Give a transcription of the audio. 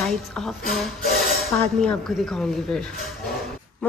Lights off है, बाद में आपको दिखाऊंगी फिर।